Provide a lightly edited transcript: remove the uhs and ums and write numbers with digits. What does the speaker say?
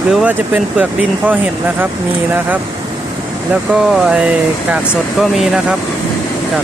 หรือว่าจะเป็นเปลือกดินเพาะเห็ดนะครับมีนะครับ แล้วก็ไอ้กากสดก็มีนะครับ กาก